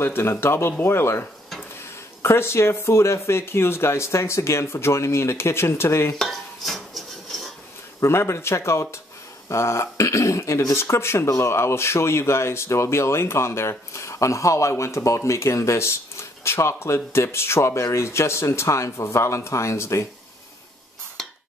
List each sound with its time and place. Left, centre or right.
0.0 s speech: left
2.2 s speech: left
6.1 s dishes: centre
8.0 s speech: left